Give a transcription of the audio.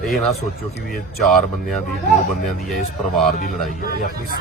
ایہہ نہ سوچو کہ وی ایہہ چار بندیاں دی، دو بندیاں دی ہے، اس پریوار دی لڑائی ہے۔ ایہہ اپنی۔